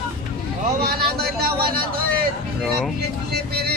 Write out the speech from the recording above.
Oh, 100 na, 100. Oo. Pili, pili, pili.